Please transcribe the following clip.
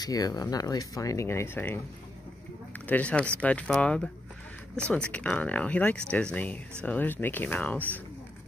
Few. I'm not really finding anything. They just have SpongeBob. This one's, I don't know. He likes Disney. So there's Mickey Mouse.